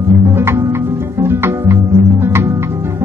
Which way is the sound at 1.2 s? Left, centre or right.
Right.